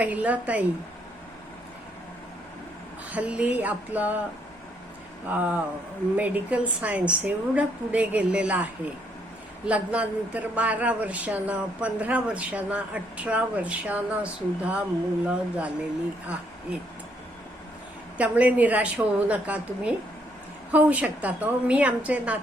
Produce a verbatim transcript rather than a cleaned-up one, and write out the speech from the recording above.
पहिलं ताई, हल्ली आपलं मेडिकल सायन्स एवढं पुढे गेलेलं आहे, लग्नानंतर बारा वर्षांना, पंधरा वर्षांना, अठरा वर्षांना सुद्धा मुलं झालेली आहेत. त्यामुळे निराश होऊ नका तुम्ही, होऊ शकता. तो मी आमचे नाते.